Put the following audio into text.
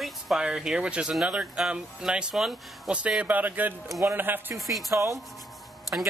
Sweetspire here, which is another nice one, will stay about a good 1.5, 2 feet tall and get